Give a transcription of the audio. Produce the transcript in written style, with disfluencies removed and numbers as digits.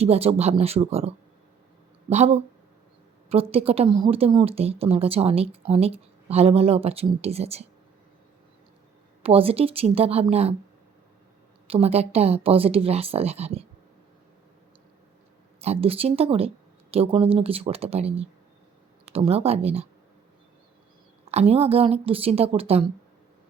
ইতিবাচক ভাবনা শুরু করো। ভাবো প্রত্যেক কটা মুহূর্তে মুহূর্তে তোমার কাছে অনেক অনেক ভালো ভালো অপরচুনিটিস আছে। পজিটিভ চিন্তাভাবনা তোমাকে একটা পজিটিভ রাস্তা দেখাবে। আর দুশ্চিন্তা করে কেউ কোনোদিনও কিছু করতে পারেনি, তোমরাও পারবে না। আমিও আগে অনেক দুশ্চিন্তা করতাম।